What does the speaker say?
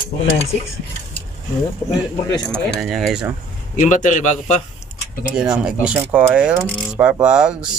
496? Yung makina niya guys, oh. Yung battery bago pa. Yan ang ignition coil, spark plugs.